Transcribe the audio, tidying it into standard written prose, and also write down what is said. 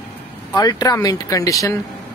Ultra mint condition.